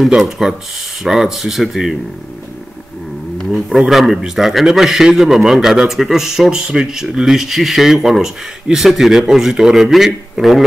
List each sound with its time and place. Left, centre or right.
0.2 s speech: centre
3.4 s a man's voice: centre
10.4 s a man's voice: centre